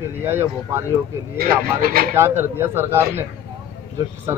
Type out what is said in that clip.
के लिए या भोपालियों के लिए, हमारे लिए क्या कर दिया सरकार ने? जो।